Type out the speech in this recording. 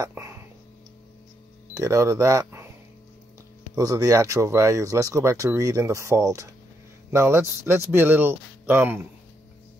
Get out of that. Those are the actual values. Let's go back to reading the fault. Now let's be a little